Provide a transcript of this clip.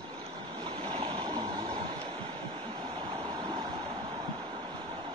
(no speech)